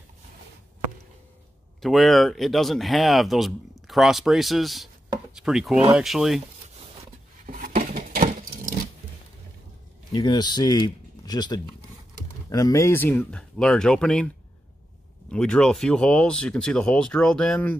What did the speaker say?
To where it doesn't have those cross braces. It's pretty cool, actually. You're going to see just an amazing large opening. We drill a few holes. You can see the holes drilled in.